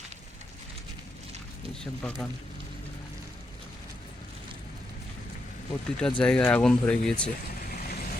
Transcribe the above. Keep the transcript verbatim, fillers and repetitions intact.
এইসব বাগান, প্রতিটা জায়গায় আগুন ধরে গিয়েছে।